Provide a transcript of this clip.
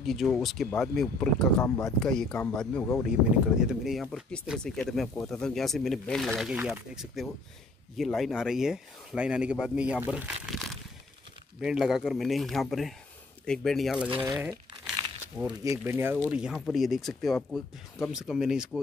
कि जो उसके बाद में ऊपर का काम बाद का, ये काम बाद में होगा। और ये मैंने कर दिया था। मैंने यहाँ पर किस तरह से किया था मैं आपको बताता हूँ। यहाँ से मैंने बैंड लगा के, ये आप देख सकते हो ये लाइन आ रही है। लाइन आने के बाद में यहाँ पर बैंड लगाकर मैंने यहाँ पर एक बैंड यहाँ लगाया है और ये एक बैंड यहाँ, और यहाँ पर ये देख सकते हो आपको कम से कम मैंने इसको।